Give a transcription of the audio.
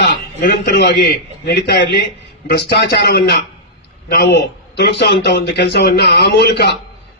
ನಿರಂತರವಾಗಿ ನಡೀತಾ ಇರಲಿ. ಭ್ರಷ್ಟಾಚಾರವನ್ನ ನಾವು ತೊಲಗಿಸುವಂತ ಒಂದು ಕೆಲಸವನ್ನ ಆ ಮೂಲಕ.